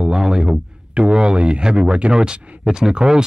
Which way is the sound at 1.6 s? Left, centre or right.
Right.